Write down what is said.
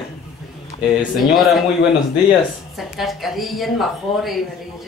Señora, muy buenos días. Saqär k'a ri', yin nwajo' ri